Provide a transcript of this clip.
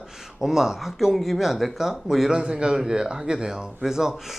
엄마 학교 옮기면 안 될까? 뭐 이런 생각을 이제 하게 돼요. 그래서.